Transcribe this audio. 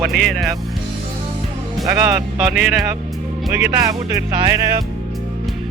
วันนี้นะครับ แล้วก็ตอนนี้นะครับ มือกีตาร์ผู้ตื่นสายนะครับ